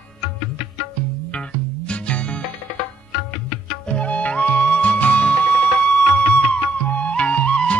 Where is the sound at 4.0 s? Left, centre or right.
Left.